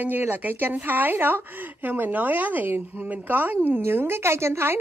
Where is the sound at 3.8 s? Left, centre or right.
Right.